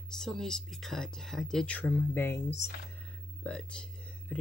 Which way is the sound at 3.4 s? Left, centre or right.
Centre.